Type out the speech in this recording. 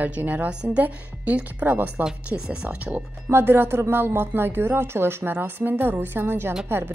Şəhərciyin ərazisində ilk pravoslav kilsəsi açılıb. Moderatorun məlumatına görə açılış mərasimində Rusiyanın Cənub Hərbi